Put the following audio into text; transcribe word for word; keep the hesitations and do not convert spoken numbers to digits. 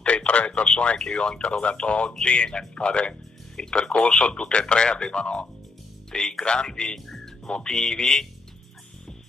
Tutte e tre le persone che io ho interrogato oggi nel fare il percorso, tutte e tre avevano dei grandi motivi.